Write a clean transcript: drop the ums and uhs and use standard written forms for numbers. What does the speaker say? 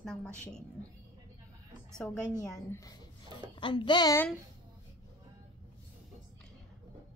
Ng machine. So, ganyan. And then,